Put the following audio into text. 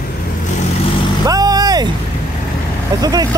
¡Vamos, eh! Jesucristo.